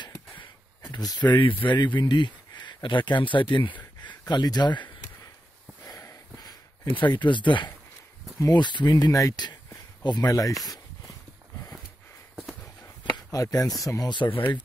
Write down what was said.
It was very, very windy at our campsite in Kalijhar. In fact, it was the most windy night of my life. Our tents somehow survived.